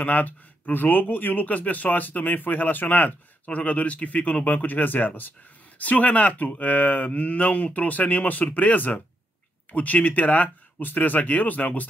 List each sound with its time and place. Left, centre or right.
0.0 s speech: left